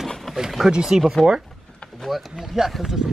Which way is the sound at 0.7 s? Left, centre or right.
Centre.